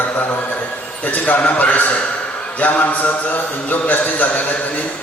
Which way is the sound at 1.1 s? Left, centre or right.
Left.